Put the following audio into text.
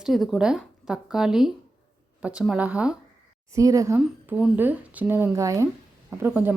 இது கூட தக்காளி, பச்சை மிளகா, சீரகம், பூண்டு, சின்ன வெங்காயம், அப்புறம் கொஞ்சம்.